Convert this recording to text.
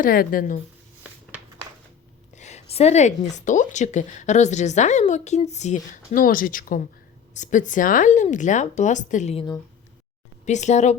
Середину. Середні стовпчики розрізаємо кінці ножичком, спеціальним для пластиліну. Після